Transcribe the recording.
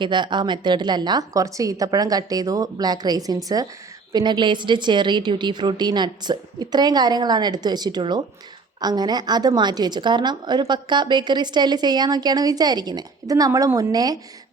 ചെയ്ത ആ മെത്തേഡിലല്ല. കുറച്ച് ഈത്തപ്പഴം കട്ട് ചെയ്തു, ബ്ലാക്ക് റൈസിൻസ്, പിന്നെ glazed cherry, tutti frutti, nuts, ഇത്രയും കാര്യങ്ങളാണ് എടുത്തു വെച്ചിട്ടുള്ളൂ. അങ്ങനെ അത് മാറ്റി വെച്ചു. കാരണം ഒരു പക്ക ബേക്കറി സ്റ്റൈലിൽ ചെയ്യാമെന്നൊക്കെയാണ് വിചാരിക്കുന്നത്. ഇത് നമ്മൾ മുന്നേ